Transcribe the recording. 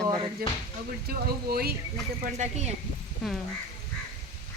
ഓറഞ്ചും അത് പിടിച്ചു, അത് പോയി. എന്നിട്ട് ഇപ്പം ഉണ്ടാക്കി ഞാൻ.